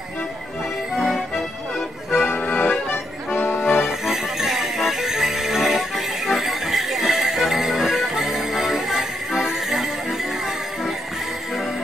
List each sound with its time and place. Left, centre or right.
1.0 s accordion: centre
2.0 s accordion: left
2.4 s accordion: left
2.9 s accordion: left
3.8 s music: centre